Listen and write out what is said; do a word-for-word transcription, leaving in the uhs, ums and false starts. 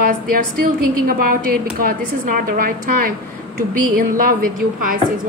They are still thinking about it, because this is not the right time to be in love with you, Pisces.